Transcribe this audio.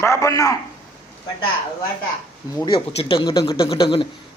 பாபண்ணா. முடிய போச்சு டங்கு டங்கு டங்கு டங்குன்னு.